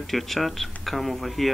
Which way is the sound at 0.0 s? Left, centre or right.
Centre.